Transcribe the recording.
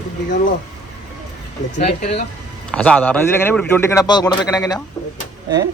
ആ സാധാരണ ഇതിലെങ്ങനെ പിടിപ്പിച്ചോണ്ടിരിക്കണ, അപ്പൊ അതുകൊണ്ട് വെക്കണ എങ്ങനെയാ?